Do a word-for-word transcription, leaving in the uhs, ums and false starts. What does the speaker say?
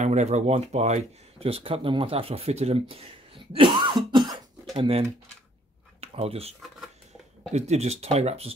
Whatever I want by just cutting them once after I fitted them, and then I'll just, they're just tie wraps.